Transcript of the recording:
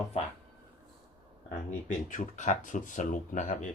ฝาก นี่เป็นชุดคัดชุดสรุปนะครับ